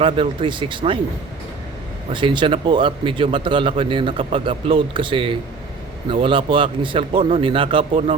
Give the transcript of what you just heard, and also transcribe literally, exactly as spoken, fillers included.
Travel three six nine. Pasensya na po at medyo matagal ako hindi nakapag-upload kasi nawala po aking cellphone, no? Ninakaw po ng